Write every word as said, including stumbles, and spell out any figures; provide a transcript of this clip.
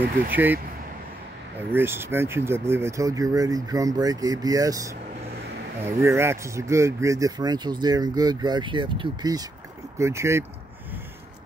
In good shape. Uh, rear suspensions, I believe I told you already. Drum brake, A B S. Uh, rear axles are good. Rear differentials there and good. Drive shaft two piece, good shape.